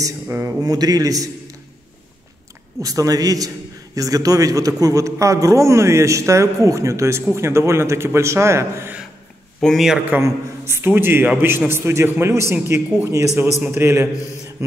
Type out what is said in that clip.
Умудрились установить, изготовить вот такую вот огромную, я считаю, кухню. То есть кухня довольно-таки большая по меркам студии. Обычно в студиях малюсенькие кухни, если вы смотрели.